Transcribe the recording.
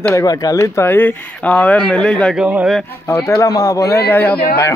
De guacalito ahí. A ver, Melissa, cómo ve. A usted la vamos a poner ahí.